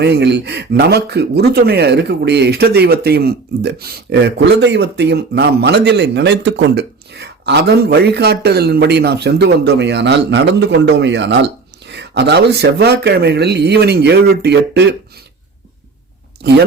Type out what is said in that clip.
சமயங்களில் நமக்கு உறுதுணையாக இருக்கக்கூடிய இஷ்ட தெய்வத்தையும் குலதெய்வத்தையும் நாம் மனதில் நினைத்து கொண்டு அதன் வழிகாட்டுதலின்படி நாம் சென்று வந்தோமேயானால், நடந்து கொண்டோமேயானால், அதாவது செவ்வாய்க்கிழமைகளில் evening 7 to 8.